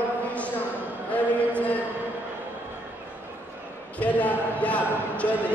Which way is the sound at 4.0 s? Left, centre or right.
Centre.